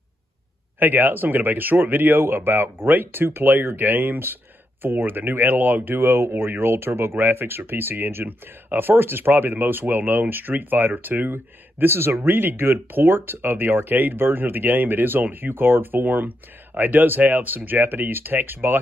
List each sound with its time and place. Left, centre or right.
0.7 s speech: right
5.9 s speech: right